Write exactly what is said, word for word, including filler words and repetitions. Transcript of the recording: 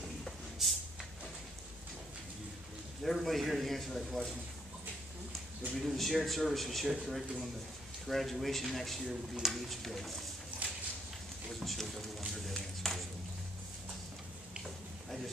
Did everybody here to answer that question? If we do the shared service and shared curriculum, the graduation next year would be at each building. I wasn't sure if everyone heard that answer, so. I just.